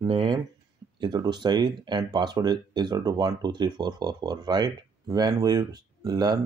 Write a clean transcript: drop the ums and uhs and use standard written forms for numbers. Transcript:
Name is equal to Saeed and password is equal to 123444, right? When we learn